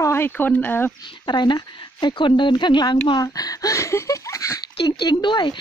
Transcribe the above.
อให้คนอะไรนะ ให้คนเดินข้างหลังมา จริงๆด้วย